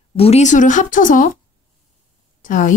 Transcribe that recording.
무리수를 합쳐서 자,